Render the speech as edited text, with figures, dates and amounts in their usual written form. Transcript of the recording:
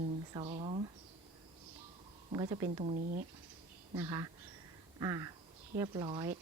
1 2มันก็จะเป็นตรงนี้ นะคะ เรียบร้อย